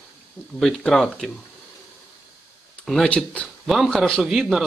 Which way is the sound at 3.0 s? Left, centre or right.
Centre.